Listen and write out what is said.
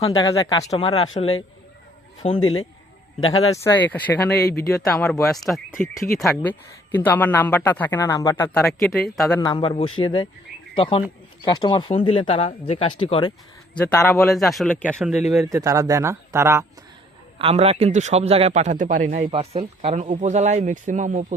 এখন দেখা যায় কাস্টমার আসলে ফোন দিলে দেখা যাচ্ছে সেখানে এই ভিডিওতে আমার ভয়েসটা ঠিকই থাকবে, কিন্তু আমার নাম্বারটা থাকে না, নাম্বারটা তারা কেটে তাদের নাম্বার বসিয়ে দেয়। তখন কাস্টমার ফোন দিলে তারা যে কাজটি করে যে তারা বলে যে আসলে ক্যাশ অন ডেলিভারিতে তারা দেয় না। আমরা কিন্তু সব জায়গায় পাঠাতে পারি না এই পার্সেল, কারণ উপজেলায় ম্যাক্সিমাম।